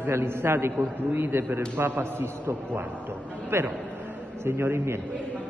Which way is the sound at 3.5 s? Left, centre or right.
Right.